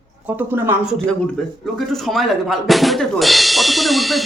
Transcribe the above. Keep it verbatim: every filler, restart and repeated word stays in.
কতক্ষণে মাংস ধুয়ে উঠবে? লোকে একটু সময় লাগে, ভালো বেছে বেছে ধোয়, কতক্ষণে উঠবে?